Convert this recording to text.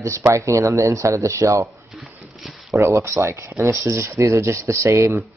The spiking, and on the inside of the shell, what it looks like. And these are just the same.